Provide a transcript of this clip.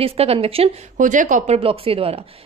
इसका कन्वेक्शन हो जाए कॉपर ब्लॉक्स के द्वारा।